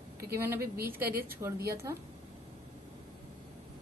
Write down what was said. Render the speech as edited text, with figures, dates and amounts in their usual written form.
क्योंकि मैंने अभी बीच का एरिया छोड़ दिया था।